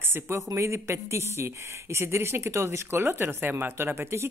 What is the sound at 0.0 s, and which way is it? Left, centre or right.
Speech, right.